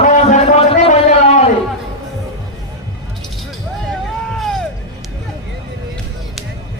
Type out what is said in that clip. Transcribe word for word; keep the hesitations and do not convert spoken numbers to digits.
సరిపోతుంది, బయలుదేరి రావాలి.